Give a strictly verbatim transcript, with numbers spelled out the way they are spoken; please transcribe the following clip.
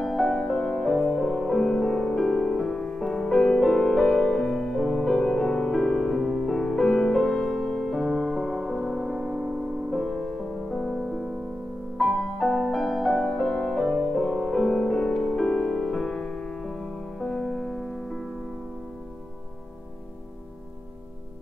(no speech)